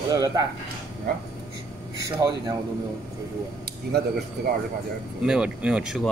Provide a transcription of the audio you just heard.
我有个大啊，十好几年我都没有回去过。应该得个20块钱。没有吃过。